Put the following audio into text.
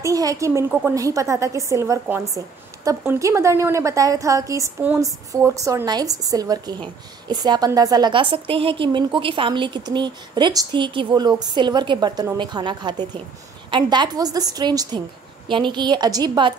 है कि मिनको को नहीं पता था कि सिल्वर कौन से। तब उनकी मदर ने उन्हें बताया था कि स्पून्स, फोर्क्स और नाइफ्स सिल्वर के हैं। इससे आप अंदाज़ा लगा सकते हैं कि मिनको की फैमिली कितनी रिच थी कि वो लोग सिल्वर के बर्तनों में खाना खाते थे। And that was the strange thing, यानी कि ये अजीब बात।